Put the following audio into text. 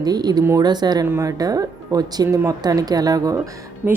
ఇది మూడోసారి అనమాట వచ్చింది మొత్తానికి ఎలాగో. మీ.